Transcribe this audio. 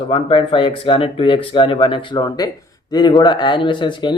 1.5x కానీ 2x కానీ 1xలో ఉంటే దీన్ని కూడా యానిమేషన్ స్కేల్ని.